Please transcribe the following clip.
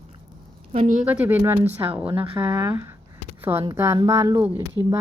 วันนี้ก็จะเป็นวันเสาร์นะคะ สอนการบ้านลูกอยู่ที่บ้าน